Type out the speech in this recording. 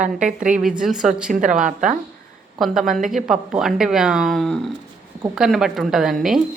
అంటే 3 విజిల్స్ వచ్చిన తర్వాత కొంతమందికి పప్పు అంటే కుక్కర్ని బట్టి ఉంటుందండి.